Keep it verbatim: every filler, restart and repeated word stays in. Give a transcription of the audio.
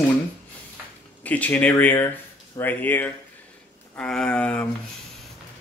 Kitchen area right here. Um.